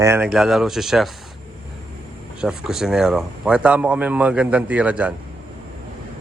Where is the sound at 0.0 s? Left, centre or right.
Centre.